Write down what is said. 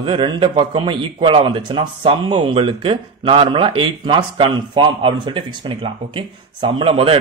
ரெண்டு பக்கமும் ஈக்குவலாக வந்துச்சுன்னா சம்மு உங்களுக்கு நார்மலாக 8 மார்க்ஸ் கன்ஃபார்ம் அப்படின்னு சொல்லிட்டு ஃபிக்ஸ் பண்ணிக்கலாம். ஓகே, சம்மில் முதல்.